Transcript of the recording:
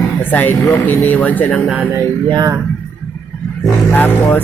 Sa sidewalk, iniwan siya ng nanay niya. Tapos,